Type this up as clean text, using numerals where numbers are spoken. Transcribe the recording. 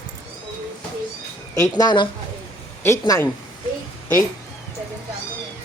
8 na, no? 8, 9. 8. 8. 7 kami.